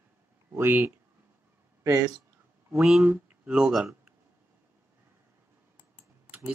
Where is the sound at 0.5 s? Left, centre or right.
Right.